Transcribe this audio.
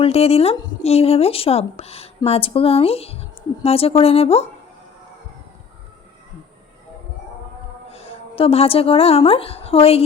উল্টিয়ে দিলাম। এইভাবে সব মাছগুলো আমি ভাজা করে নেব। তো ভাজা করা আমার হয়ে।